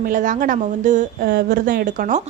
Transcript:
தாங்க நம்ம வந்து விரதம் எடுக்கணும்.